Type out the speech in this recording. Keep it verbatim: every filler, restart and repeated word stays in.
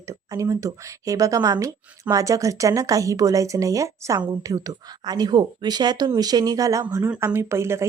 आणि म्हणतो, हे बघा मामी, माझ्या घरच्यांना काही बोलायचं नाही आहे, सांगून ठेवतो. आणि हो, विषयातून विषय निघाला म्हणून आम्ही पहिलं काही.